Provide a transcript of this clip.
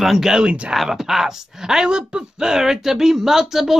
I'm going to have a past, I would prefer it to be multiple